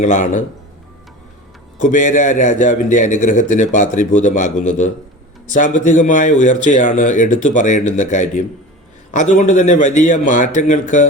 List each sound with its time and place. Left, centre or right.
0.0 s a man's voice: left
1.8 s a man's voice: left